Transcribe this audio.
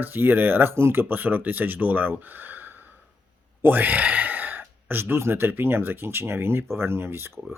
Квартири, рахунки по 40 тисяч доларів. Ой, жду з нетерпінням закінчення війни, повернення військових.